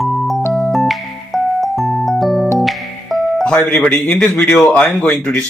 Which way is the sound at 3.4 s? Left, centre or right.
Centre.